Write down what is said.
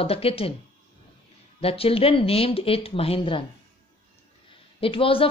The kitten. The children named it Mahendran. It was a